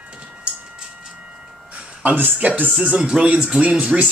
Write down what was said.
Under skepticism, brilliance gleams.